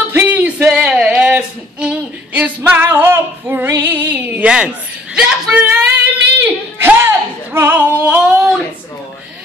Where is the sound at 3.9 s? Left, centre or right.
Right.